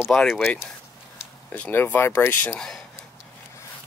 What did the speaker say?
Body weight. There's no vibration.